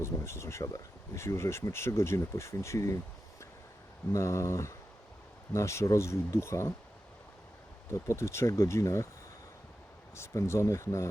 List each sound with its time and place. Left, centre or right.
0.0 s speech: left
4.1 s speech: left
8.0 s speech: left
10.2 s speech: left